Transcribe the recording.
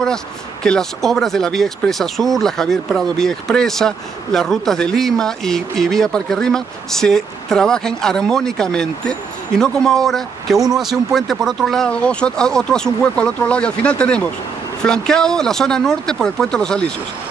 Obras, que las obras de la Vía Expresa Sur, la Javier Prado Vía Expresa, las rutas de Lima y Vía Parque Rímac se trabajen armónicamente y no como ahora que uno hace un puente por otro lado, otro hace un hueco al otro lado y al final tenemos flanqueado la zona norte por el puente de los Alisios,